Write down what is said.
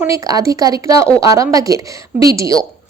আধিকারিকরা ও আরামবাগের বিডিও।